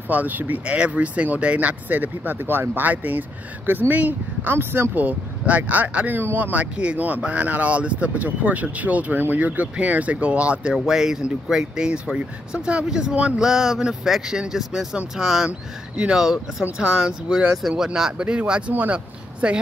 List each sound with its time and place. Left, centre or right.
0.1 s speech: right